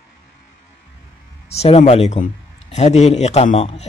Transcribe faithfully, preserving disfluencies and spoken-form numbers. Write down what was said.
السلام عليكم. هذه الإقامة.